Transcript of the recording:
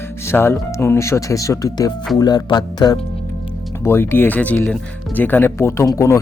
সাল 1966-তে ফুল আর পাথর বইটি এসেছিলেন, যেখানে প্রথম কোনো।